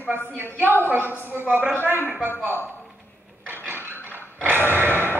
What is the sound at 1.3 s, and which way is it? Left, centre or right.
Speech, right.